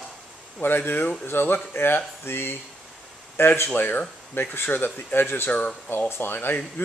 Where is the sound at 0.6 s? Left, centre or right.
Left.